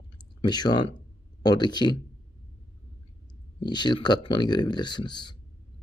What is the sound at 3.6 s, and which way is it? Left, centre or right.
A man's voice, centre.